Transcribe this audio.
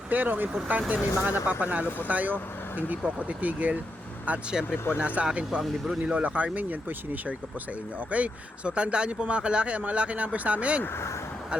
Pero ang importante, may mga napapanalo po tayo. Hindi po ako titigil. At syempre po, nasa akin po ang libro ni Lola Carmen. Yan po yung sinishare ko po sa inyo. Okay? So tandaan niyo po mga kalaki, ang mga lucky numbers namin.